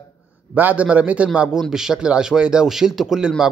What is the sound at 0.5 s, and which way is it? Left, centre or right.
A man's voice, centre.